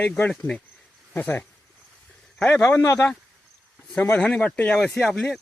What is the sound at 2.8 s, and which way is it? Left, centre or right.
Speech, left.